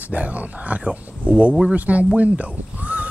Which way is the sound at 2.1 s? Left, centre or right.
Right.